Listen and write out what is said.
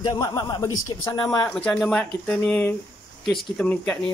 Mak, bagi sikit pesanan, Mak. Macam mana, Mak, kita ni, kes kita meningkat ni.